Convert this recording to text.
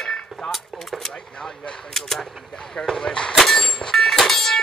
Dot open right now. You got to go back and get carried away with.